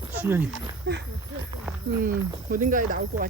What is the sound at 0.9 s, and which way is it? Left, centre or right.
Speech, right.